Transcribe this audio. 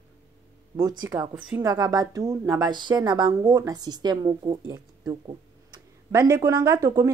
Botikaka kofingaka bato na bachaîne na bango na système moko ya kitoko. Bandeko na nga, tokomi.